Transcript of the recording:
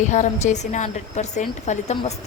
పరిహారం చేసిన 100% ఫలితం వస్తుంది.